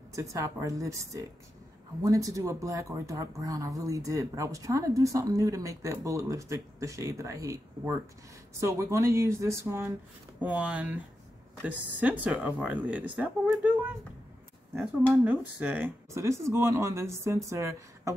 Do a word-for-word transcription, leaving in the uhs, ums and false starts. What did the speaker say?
To top our lipstick. I wanted to do a black or a dark brown, I really did, but I was trying to do something new to make that bullet lipstick, the shade that I hate, work. So we're gonna use this one on the center of our lid. Is that what we're doing? That's what my notes say. So this is going on the center. I